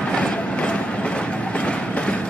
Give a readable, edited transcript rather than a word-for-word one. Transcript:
(no speech)